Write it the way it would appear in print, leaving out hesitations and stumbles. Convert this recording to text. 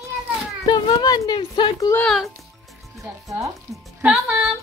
Tamam annem, saklan. Bir dakika. Tamam.